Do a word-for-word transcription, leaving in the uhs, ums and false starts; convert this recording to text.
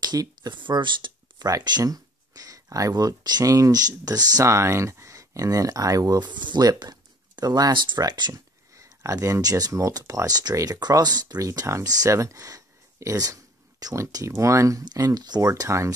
Keep the first fraction. I will change the sign, and then I will flip the last fraction. I then just multiply straight across. three times seven is twenty-one, and four times